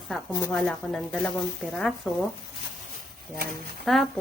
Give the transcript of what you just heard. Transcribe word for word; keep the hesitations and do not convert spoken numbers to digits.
Kumuha lang ako ng dalawang piraso. Yan. Tapos,